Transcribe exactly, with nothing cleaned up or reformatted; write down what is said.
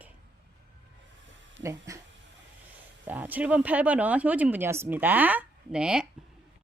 네. 자, 칠 번, 팔 번은 효진분이었습니다. 네.